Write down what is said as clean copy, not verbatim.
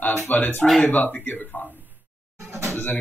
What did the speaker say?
But it's really about the GIVeconomy. Does anyone